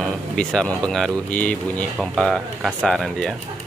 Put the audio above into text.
Bisa mempengaruhi bunyi pompa kasar nanti ya.